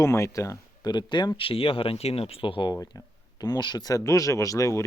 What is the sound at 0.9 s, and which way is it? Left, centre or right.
Speech, left.